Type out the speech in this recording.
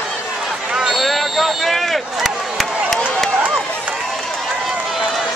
Yeah, go, man!